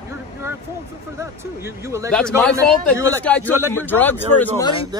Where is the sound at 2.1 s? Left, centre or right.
Centre.